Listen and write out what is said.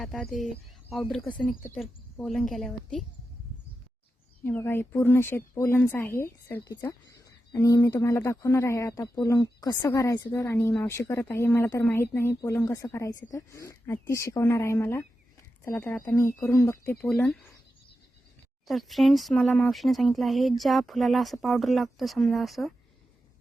आता ते पावडर कसं निघतं तर पोलन केल्यावरती. हे बघा, हे पूर्ण शेत पोलनचं आहे सरकीचं आणि मी तुम्हाला दाखवणार आहे आता पोलन कसं करायचं तर. आणि मावशी करत आहे, मला तर माहीत नाही पोलन कसं करायचं तर, आज ती शिकवणार आहे मला. चला तर आता मी करून बघते पोलन. तर फ्रेंड्स, मला मावशीने सांगितलं आहे, ज्या फुलाला असं पावडर लागतं समजा असं.